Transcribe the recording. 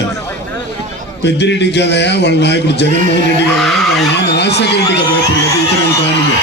పెద్దిరెడ్డి కదయా, వాళ్ళ నాయకుడు జగన్మోహన్ రెడ్డి కదయా, వాళ్ళ నాన్న రాజశేఖర రెడ్డి కదా భయపడలేదు, ఇతను కానీ.